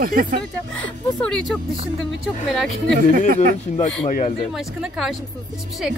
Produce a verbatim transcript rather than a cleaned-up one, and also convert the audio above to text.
Soracağım. Bu soruyu çok düşündüm mü çok merak ediyorum. Yemin ediyorum şimdi aklıma geldi. Yıldırım aşkına karşı mısınız? Hiçbir şeye.